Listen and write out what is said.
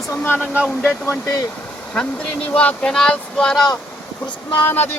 అనుసంధానంగా ఉండేటువంటి హంద్రీనీవా కెనాల్స్ ద్వారా కృష్ణానది.